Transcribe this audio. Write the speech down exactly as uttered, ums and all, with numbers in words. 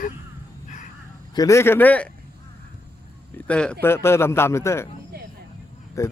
คืนนี้คืนนี้ เตอร์เตอร์เตอร์ดำๆเลยเตอร์